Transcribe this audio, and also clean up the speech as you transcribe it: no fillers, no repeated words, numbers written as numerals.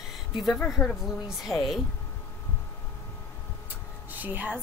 If you've ever heard of Louise Hay, she has